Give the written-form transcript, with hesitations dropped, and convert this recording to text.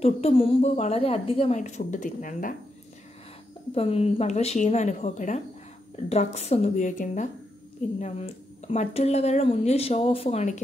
തൊട്ട് മുമ്പ് വളരെ അധികമായിട്ട് ഫുഡ് തിന്നണ്ട. ഇപ്പം വളരെ ക്ഷീണം അനുഭവപ്പെടാം. ഡ്രഗ്സ് ഒന്നും ഉപയോഗിക്കേണ്ട. പിന്നെ മറ്റുള്ളവരുടെ മുന്നിൽ ഷോ ഓഫ് കാണിക്കുക.